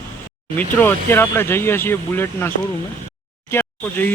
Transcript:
મિત્રો, અત્યારે આપણે જઈએ છીએ બુલેટના શોરૂમે. અત્યારે જઈએ.